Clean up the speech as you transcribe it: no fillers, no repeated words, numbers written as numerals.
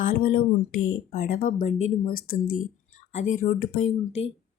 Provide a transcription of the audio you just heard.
కాలువలో ఉంటే పడవ బండిని మోస్తుంది. అదే రోడ్డుపై ఉంటే.